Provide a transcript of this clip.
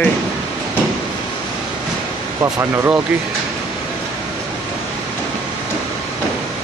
Qua fanno roghi.